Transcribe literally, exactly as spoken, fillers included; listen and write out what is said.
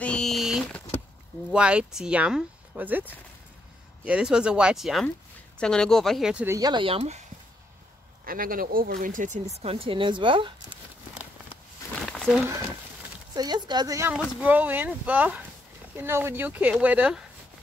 The white yam, was it? Yeah, this was a white yam. So I'm gonna go over here to the yellow yam, and I'm gonna overwinter it in this container as well. So, so yes guys, the yam was growing, but you know, with U K weather,